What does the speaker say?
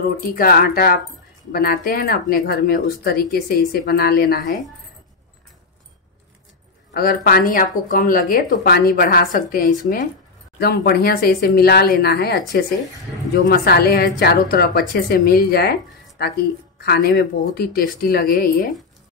रोटी का आटा आप बनाते हैं ना अपने घर में, उस तरीके से इसे बना लेना है। अगर पानी आपको कम लगे तो पानी बढ़ा सकते हैं इसमें। एकदम बढ़िया से इसे मिला लेना है अच्छे से, जो मसाले हैं चारों तरफ अच्छे से मिल जाए, ताकि खाने में बहुत ही टेस्टी लगे ये।